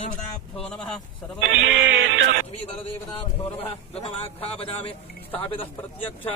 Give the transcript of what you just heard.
దేవతాభ్యో నమః. సర్వదేవతాభ్యో నమః. ధూపమాఘ్రాపయామి. స్థాపితః ప్రత్యక్ష.